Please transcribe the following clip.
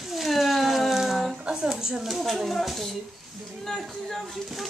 A zavřeme Už panenku. Nechci zavřít.